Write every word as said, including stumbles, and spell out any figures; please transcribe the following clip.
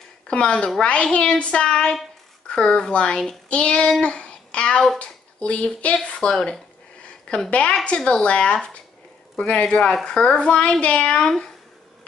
Come on the right-hand side, curved line in, out, leave it floating. Come back to the left. We're gonna draw a curved line down,